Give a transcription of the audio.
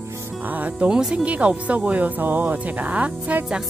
너무 생기가 없어 보여서 제가 살짝.